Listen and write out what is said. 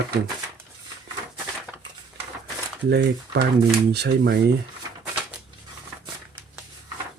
หนึ่ง เลขป้านีใช่ไหม